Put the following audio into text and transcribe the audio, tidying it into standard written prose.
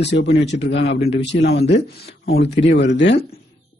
Save பண்ணி வச்சுட்டு இருக்காங்க அப்படின்ற விஷயம்லாம் வந்து அவங்களுக்கு தெரிய வருது.